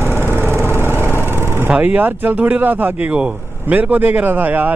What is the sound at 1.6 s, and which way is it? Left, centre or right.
Speech, right.